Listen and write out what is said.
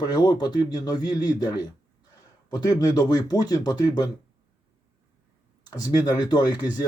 Переговори потрібні нові лідери. Потрібний новий Путін, потрібен зміна риторики.